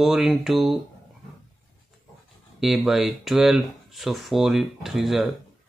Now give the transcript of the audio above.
4 into a by 12, so 4 3 are.